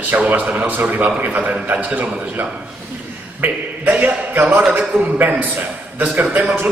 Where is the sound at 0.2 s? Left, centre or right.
Right.